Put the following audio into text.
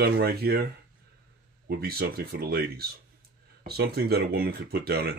Gun right here would be something for the ladies. Something that a woman could put down in